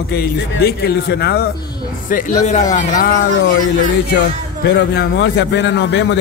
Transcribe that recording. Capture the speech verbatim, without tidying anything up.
Que disque ilusionado, se le hubiera agarrado y le hubiera dicho, pero mi amor, si apenas nos vemos.